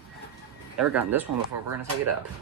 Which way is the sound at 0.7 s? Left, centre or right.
Centre.